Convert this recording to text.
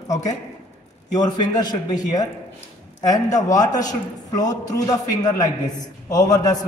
Okay, your finger should be here and the water should flow through the finger like this over the